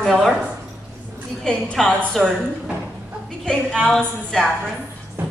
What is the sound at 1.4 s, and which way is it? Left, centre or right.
Speech, centre.